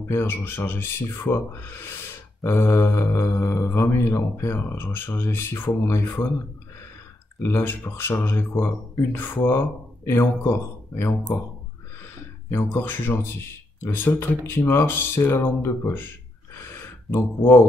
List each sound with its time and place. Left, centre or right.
0.0 s speech: left
7.4 s speech: left
12.4 s speech: left
16.5 s gasp: left